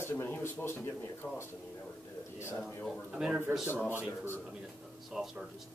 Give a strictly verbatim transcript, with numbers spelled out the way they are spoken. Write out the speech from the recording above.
Him and he was supposed to get me a cost and he never did. He Yeah. sent me over the one for I mean, they're, they're similar the soft starts and- money for, I mean, a soft start just.